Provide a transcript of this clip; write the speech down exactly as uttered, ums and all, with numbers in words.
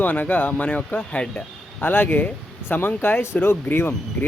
అనగా మన యొక్క హెడ్. అలాగే సమంకాయ శిరోగ్రీవం. గ్రీ.